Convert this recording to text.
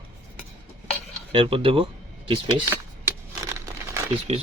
এরপর দেবো কিশমিশ। কিশমিশ।